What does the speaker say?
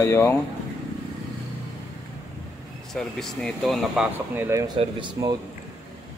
Yung service nito, napasok nila yung service mode.